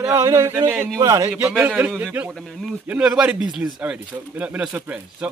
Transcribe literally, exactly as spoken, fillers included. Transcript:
No, you know, you know, you know, you, you, you, you, you know everybody business already, so me not, me not surprised. So.